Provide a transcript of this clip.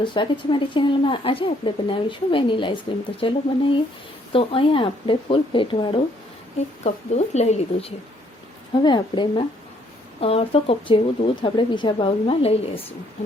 સ્વાગત છે મારી ચેનલમાં. આજે આપણે બનાવીશું vanilla ice cream. તો ચલો બનાવીએ. તો અહીંયા આપણે ફૂલ ફેટવાળું 1 કપ દૂધ લઈ લીધું છે. હવે આપણે એમાં અડધો કપ જેવું દૂધ આપણે બીજા બાઉલમાં લઈ લેશું.